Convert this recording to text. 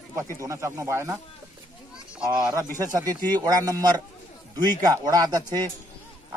उपस्थित हुन सक्नु भएन। र विशेष अतिथि वडा नम्बर 2 का वडा अध्यक्ष।